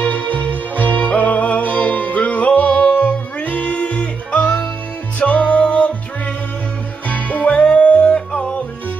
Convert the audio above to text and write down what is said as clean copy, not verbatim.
Of glory, untold dream, where all is